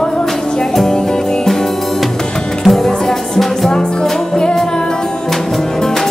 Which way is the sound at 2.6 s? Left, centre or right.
Centre.